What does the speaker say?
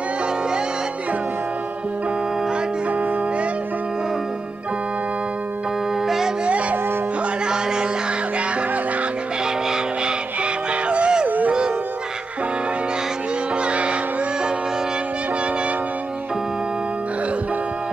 Yeah, I do. I do. Yeah. Baby, hold on a little longer, longer, baby, baby.